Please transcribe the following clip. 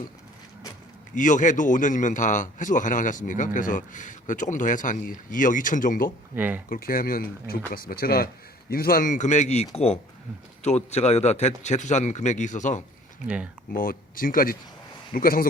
2억 해도 5년이면 다 회수가 가능하지 않습니까? 그래서 조금 더 해서 한 2억 2천 정도 예. 그렇게 하면 좋을 것 같습니다. 제가 인수한 금액이 있고 또 제가 여기다 재투자한 금액이 있어서 예. 뭐 지금까지 물가상승.